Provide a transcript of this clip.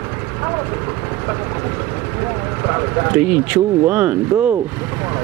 3, 2, 1, go!